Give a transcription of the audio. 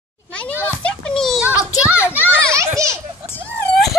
My name is Stephanie. I'll kick your butt.